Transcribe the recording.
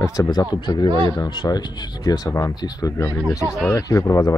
FC Bezatu przegrywa 1-6 z GS Avantis, który gra w niebieskich strojach i wyprowadza.